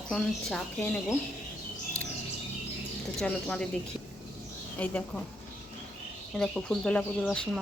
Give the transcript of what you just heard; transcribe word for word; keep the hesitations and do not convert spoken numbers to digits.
এখন চা খেয়ে নেব। তো চলো তোমাদের দেখি। এই দেখো, এই দেখো ফুলতলা পুজোর বাসন।